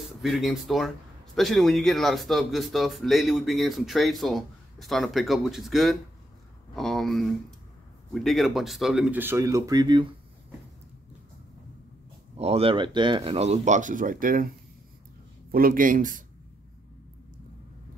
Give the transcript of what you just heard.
Video game store, especially when you get a lot of stuff, good stuff. Lately, we've been getting some trades, so it's starting to pick up, which is good. We did get a bunch of stuff. Let me just show you a little preview. All that right there, and all those boxes right there, full of games.